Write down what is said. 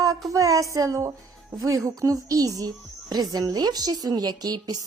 Весело! Вигукнув Ізі, приземлившись у м'який пісок.